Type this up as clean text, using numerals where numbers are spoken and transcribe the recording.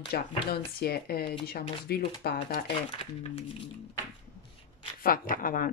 Non si è diciamo sviluppata e fatta avanti.